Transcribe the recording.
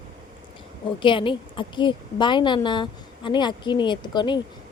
Okay అని అక్కి bye నాన్న అని అక్కినేని ఎత్తుకొని.